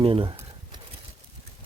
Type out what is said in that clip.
Meni.